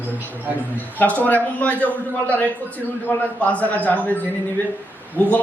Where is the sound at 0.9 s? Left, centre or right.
Left.